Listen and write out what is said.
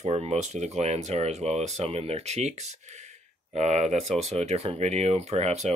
Where most of the glands are, as well as some in their cheeks. That's also a different video. Perhaps I